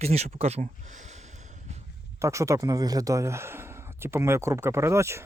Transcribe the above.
Пізніше покажу. Так що так вона виглядає. Типу моя коробка передач.